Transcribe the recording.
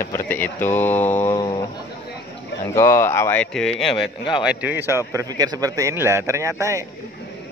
Seperti itu. Engko awake dhewe iso berpikir seperti inilah ternyata.